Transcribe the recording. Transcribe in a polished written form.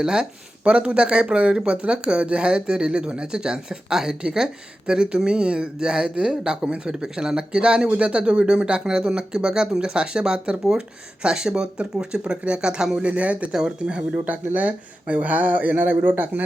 आहे. परत उद्या काही परिपत्रक जे आहे ते रिलीज होण्याचे चान्सेस आहे. ठीक आहे, तरी तुम्ही जे आहे ते डॉक्युमेंट्स व्हेरिफिकेशनला नक्की जा आणि उद्याचा जो व्हिडिओ मी टाकणार आहे तो नक्की बघा. तुमच्या 772 पोस्ट, 772 पोस्टची प्रक्रिया का थांबवलेली आहे त्याच्यावरती मी हा व्हिडिओ टाकलेला आहे. हा येणारा व्हिडिओ टाकणार.